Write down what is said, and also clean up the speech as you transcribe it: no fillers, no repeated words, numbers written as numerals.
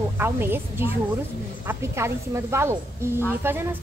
Ao mês de juros aplicado em cima do valor. E fazendo as